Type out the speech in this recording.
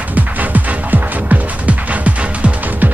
(no speech)